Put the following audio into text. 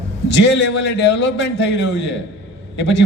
જે લેવલે ડેવલપમેન્ટ થઈ રહ્યું છે એ પછી.